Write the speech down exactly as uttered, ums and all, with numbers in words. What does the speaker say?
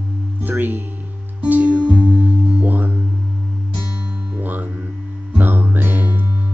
Three, two, one, one, thumb and.